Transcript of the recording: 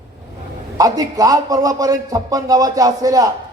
अगदी काल परवापर्यंत 56 गावाच्या असलेल्या.